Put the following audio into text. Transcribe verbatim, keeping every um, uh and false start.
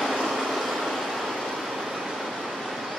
(no speech)